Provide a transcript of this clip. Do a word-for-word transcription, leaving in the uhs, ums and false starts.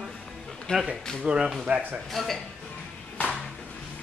Okay, we'll go around from the back side. Okay.